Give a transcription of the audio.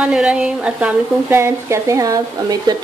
अस्सलाम वालेकुम फ्रेंड्स, कैसे हैं आप? उम्मीद करती